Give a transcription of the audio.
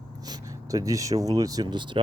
Тоді ще вулицю Індустріальну.